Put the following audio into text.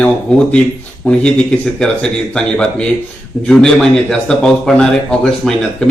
होतील. म्हणून ही देखील शेतकऱ्यासाठी चांगली बातमी आहे. जुलै महिन्यात जास्त पाऊस पडणार आहे, ऑगस्ट महिन्यात कमी.